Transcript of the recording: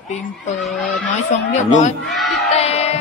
ปิมเปิดน้อยชงเรียบร้อยพี่เต้